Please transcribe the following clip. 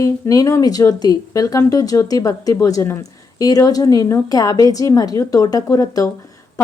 నేను మీ జ్యోతి. Welcome to జ్యోతి భక్తి భోజనం. ఈరోజు నేను క్యాబేజీ మరియు తోటకూరతో.